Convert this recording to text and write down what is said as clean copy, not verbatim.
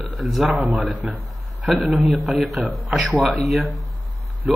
الزرعه مالتنا، هل انه هي طريقه عشوائية لو؟